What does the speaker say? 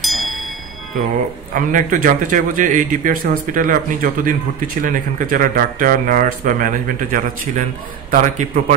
তো আমরা একটু জানতে চাইবো যে এই ডিপিআরসি হসপিটালে আপনি যতদিন ভর্তি ছিলেন, এখানকার যারা ডাক্তার, নার্স বা ম্যানেজমেন্টে যারা ছিলেন, তারা কি প্রপার